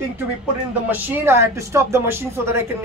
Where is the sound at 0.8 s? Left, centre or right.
Centre.